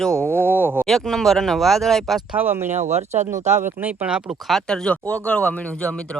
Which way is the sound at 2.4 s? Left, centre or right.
Right.